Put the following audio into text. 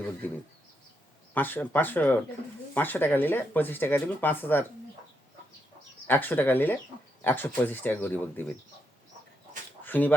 দিবেন। 500 টাকা নিলে 25 টাকা দিবেন, 5100 টাকা নিলে 125 টাকা গরিবক দিবেন। শনিবার।